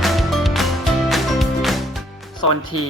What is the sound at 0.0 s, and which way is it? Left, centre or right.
Music, centre.